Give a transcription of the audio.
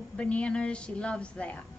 Bananas, she loves that.